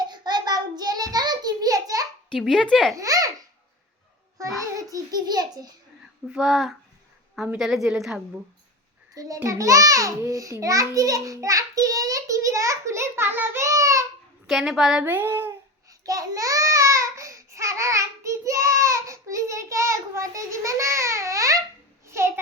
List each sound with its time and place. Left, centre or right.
0.1 s child singing: right
2.3 s speech: centre
2.9 s babbling: right
4.6 s a child's voice: right
6.2 s a woman's voice: centre
9.1 s a sound: right
13.6 s a sound: right
14.4 s speech: centre
15.0 s speech: right
15.9 s a sound: right